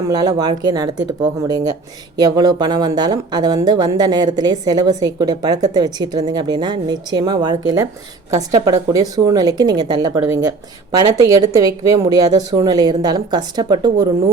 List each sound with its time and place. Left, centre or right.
0.1 s a woman's voice: centre